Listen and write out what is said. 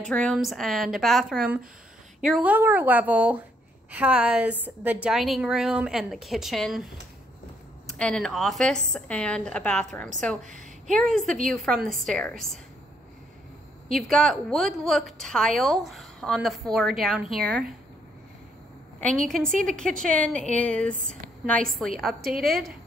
Bedrooms and a bathroom. Your lower level has the dining room and the kitchen and an office and a bathroom. So here is the view from the stairs. You've got wood look tile on the floor down here. And you can see the kitchen is nicely updated.